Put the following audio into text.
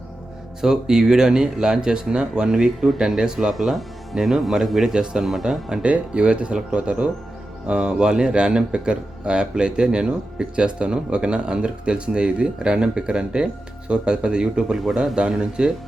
So ఈ వీడియోని launch చేసిన 1 week to 10 days లోపల నేను మరొక వీడియో చేస్తాను అనమాట. అంటే ఎవరైతే సెలెక్ట్ అవుతారో వాళ్ళని ర్యాండమ్ పిక్కర్ యాప్లో అయితే నేను పిక్ చేస్తాను, ఓకేనా? అందరికీ తెలిసిందే ఇది ర్యాండమ్ పిక్కర్ అంటే. సో పెద్ద పెద్ద యూట్యూబర్లు కూడా దాని నుంచి.